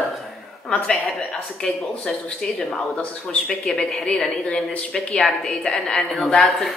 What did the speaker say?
Want wij hebben, als ik kijk bij ons thuis nog steeds bij mijn ouders, dat is gewoon spekje bij de harira. En iedereen is spekje aan het eten. En inderdaad,